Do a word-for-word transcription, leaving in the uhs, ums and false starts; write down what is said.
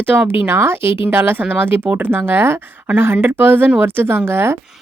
எடுத்தோம் அப்படின்னா eighteen dollars அந்த மாதிரி போட்டிருந்தாங்க. ஆனால் hundred percent worth தாங்க.